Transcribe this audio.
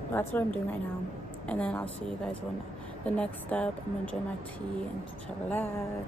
That's what I'm doing right now. And then I'll see you guys on the next step. I'm gonna enjoy my tea and chillax.